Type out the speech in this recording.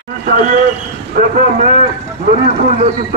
चाहिए। देखो, मैं मरीज हूँ लेकिन।